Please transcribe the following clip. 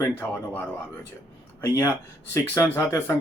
થવાનો વારો આવ્યો છે. અહીંયા શિક્ષણ સાથે.